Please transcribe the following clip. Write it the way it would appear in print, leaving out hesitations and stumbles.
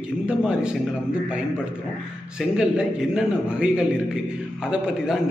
எந்த மாதிரி செங்கலை வந்து பயன்படுத்துகிறோம், செங்கல்ல என்னென்ன வகைகள் இருக்குது, அதை பற்றி தான்.